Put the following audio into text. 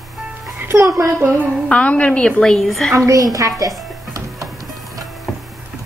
I'm gonna be a blaze. I'm being cactus.